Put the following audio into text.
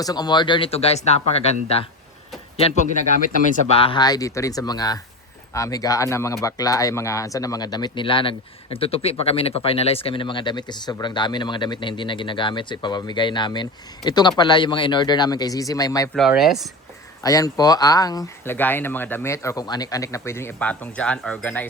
Gustong umorder nito guys, napakaganda. Yan po ang ginagamit namin sa bahay, dito rin sa mga higaan ng mga bakla ay mga ansa na mga damit nila. Nagtutupi pa kami, nagpa-finalize kami ng mga damit kasi sobrang dami ng mga damit na hindi na ginagamit. So ipapamigay namin. Ito nga pala yung mga in-order namin kay Zizi Maymay Flores. Ayan po ang lagayan ng mga damit or kung anik-anik na pwede nyo ipatong dyan, organize.